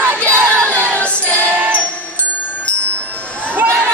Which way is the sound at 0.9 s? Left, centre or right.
Left.